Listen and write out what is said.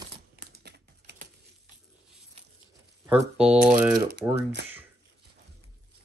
Purple and orange.